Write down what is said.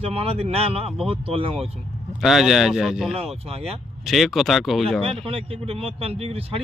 ଜମାନା ଦି ନାଇଁ ନା, ବହୁତ ତଲେ ଅଛୁଁ। ଆଚ୍ଛା, ଆଚ୍ଛା, ଆଚ୍ଛା। ତଲେ ଅଛୁଁ ଆଜ୍ଞା। ଠିକ୍ କଥା କହୁଛ। ପେଣ୍ଟ ଖଣ୍ଡେ କିଏ ଗୁଟେ ମଦ ପାନ୍ ପିଇକରି ଛାଡ଼ି।